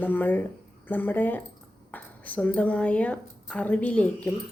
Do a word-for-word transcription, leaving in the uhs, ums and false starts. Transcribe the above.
നമ്മൾ നമ്മുടെ സ്വന്തമായ അറിവിലേക്കും.